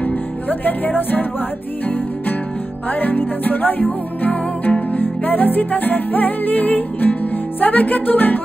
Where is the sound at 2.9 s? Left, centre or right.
Left.